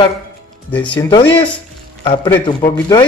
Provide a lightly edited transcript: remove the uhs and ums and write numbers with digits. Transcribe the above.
Del 110, aprieto un poquito ahí.